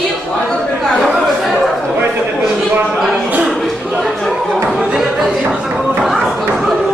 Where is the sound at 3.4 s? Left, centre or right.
Centre.